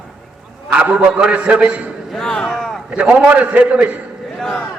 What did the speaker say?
আবু বকরের চেয়ে বেশি? আচ্ছা, ওমরের চেয়ে তো বেশি?